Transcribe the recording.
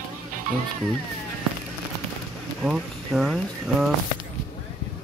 That's good. Okay, guys.